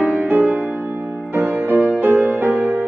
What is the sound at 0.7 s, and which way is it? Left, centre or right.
Music, right.